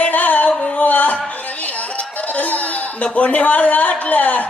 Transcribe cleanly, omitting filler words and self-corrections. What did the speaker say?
இந்த பொன்னிவாழ் நாட்டுல.